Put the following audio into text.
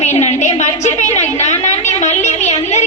ఏంటంటే మర్చిపోయిన జ్ఞానాన్ని మళ్ళీ మీ అందరి.